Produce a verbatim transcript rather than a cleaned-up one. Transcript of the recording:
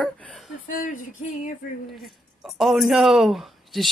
The feathers are getting everywhere. Oh no. Did